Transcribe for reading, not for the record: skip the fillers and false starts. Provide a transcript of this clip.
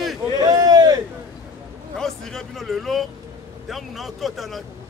Naosire bino lelo ntango naokota na.